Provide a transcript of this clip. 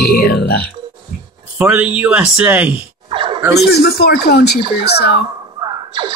For the USA. This was before Clone Troopers, so.